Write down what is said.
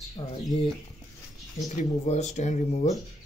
ये ink remover, stand remover.